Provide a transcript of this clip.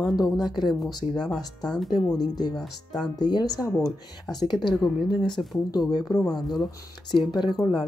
Una cremosidad bastante bonita y bastante, y el sabor, así que te recomiendo en ese punto ve probándolo. Siempre recordar.